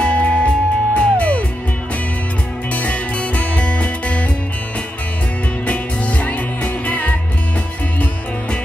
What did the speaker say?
Shiny, happy people.